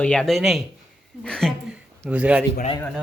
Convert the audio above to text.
યાદ નહીં, ગુજરાતી ભણાવ્યું. અને.